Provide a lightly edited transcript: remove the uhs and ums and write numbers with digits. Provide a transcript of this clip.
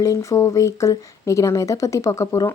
Info vehicle. இன்றைக்கி நம்ம எதை பற்றி பார்க்க போகிறோம்?